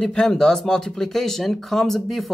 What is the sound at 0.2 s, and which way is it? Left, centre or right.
Speech, centre.